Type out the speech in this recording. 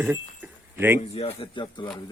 Renk Ziyafet yaptılar bir de.